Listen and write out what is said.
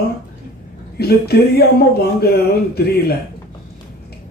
இல்லை தெரியாம வாங்குறாரான்னு தெரியல.